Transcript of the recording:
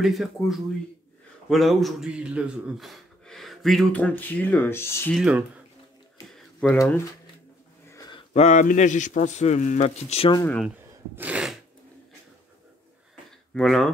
Voulez faire quoi aujourd'hui? Voilà, aujourd'hui, vidéo tranquille, chill. Voilà. On va aménager, je pense, ma petite chambre. Voilà.